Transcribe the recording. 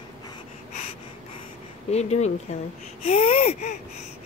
What are you doing, Kelly?